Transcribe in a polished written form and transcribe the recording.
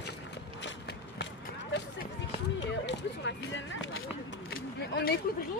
Mais on n'écoute rien.